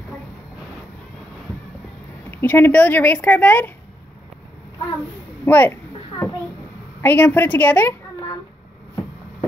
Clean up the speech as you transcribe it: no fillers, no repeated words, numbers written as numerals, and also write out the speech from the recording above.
You trying to build your race car bed? What? Are you going to put it together? Mom.